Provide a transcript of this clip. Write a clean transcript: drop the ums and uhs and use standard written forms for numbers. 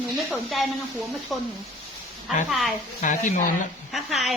หนูไม่สนใจมันเอาหัวมาชนหนู ทักทาย หาที่นอนแล้ว ทักทาย